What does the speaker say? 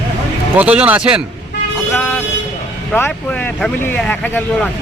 কতজন আছেন? আমরা প্রায় ফ্যামিলি 1000 জন আছি।